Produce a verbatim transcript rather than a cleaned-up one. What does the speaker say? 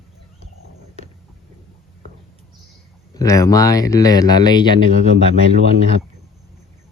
แล้วไม้เหลือละเลยอย่างหนึ่งก็คือใบไม้ร่วงนะครับ